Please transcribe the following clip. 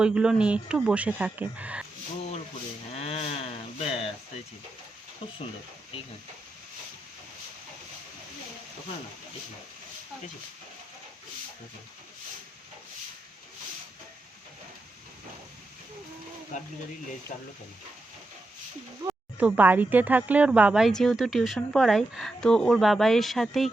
ওইগুলো নিয়ে একটু বসে থাকে। গোল করে, হ্যাঁ ব্যাস হয়েছে, খুব সুন্দর। এইখানে, ওখানে না, এখানে, ঠিক আছে। কাঠবিড়ালির লেজ কাটলো কেন? তো বাড়িতে থাকলে ওর বাবাই যেহেতু টিউশন পড়ায়, তো ওর বাবাইয়ের সাথেই।